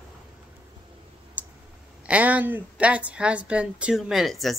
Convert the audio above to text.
And that has been 2 minutes.